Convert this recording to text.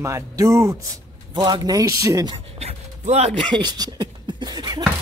My dudes, Vlog Nation, Vlog Nation.